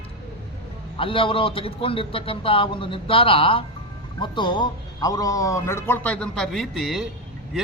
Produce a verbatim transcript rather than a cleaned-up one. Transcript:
ಅಲ್ಲಿ ಅವರು ತೆಗೆದುಕೊಂಡಿರ್ತಕ್ಕಂಥ ಒಂದು ನಿರ್ಧಾರ ಮತ್ತು ಅವರು ನಡ್ಕೊಳ್ತಾ ಇದ್ದಂಥ ರೀತಿ.